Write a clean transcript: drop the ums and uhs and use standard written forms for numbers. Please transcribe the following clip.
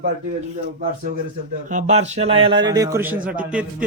Party बारसं वगैरे असेल तर. हा, बारशाला याला डेकोरेशनसाठी ते.